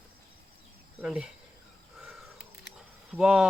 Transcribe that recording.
చూడండి. వా.